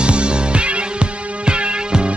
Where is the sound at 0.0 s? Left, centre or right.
Right.